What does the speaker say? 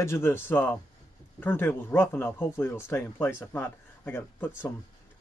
Edge of this turntable is rough enough. Hopefully it'll stay in place. If not, I got to put some